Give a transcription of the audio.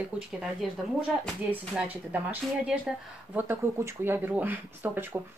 Кучке это одежда мужа, здесь, значит, домашняя одежда. Вот такую кучку я беру, стопочку.